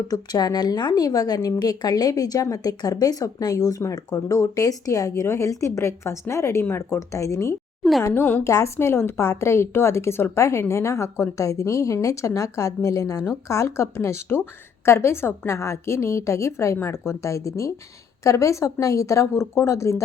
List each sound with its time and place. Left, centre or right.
0.1 s a woman's voice: left
8.0 s a woman's voice: left